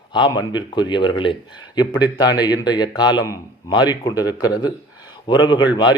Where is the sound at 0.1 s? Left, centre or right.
Centre.